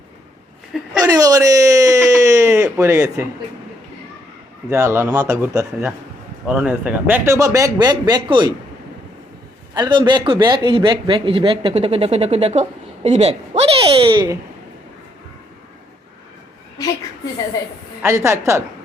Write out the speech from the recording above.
ওরে বাবা রে, পড়ে গেছে। যা আল্লাহ, মাথা ঘুরতেছে, যা অরণ্য এসে। ব্যাগটা বা bag bag bag কই? আরে তুমি ব্যাগ কই? ব্যাগ, এই যে ব্যাগ, ব্যাগ, এই যে ব্যাগ, দেখো দেখো দেখো দেখো দেখো, এই যে ব্যাগ। ওরে, আচ্ছা থাক থাক।